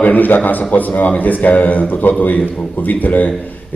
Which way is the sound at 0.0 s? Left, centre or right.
Left.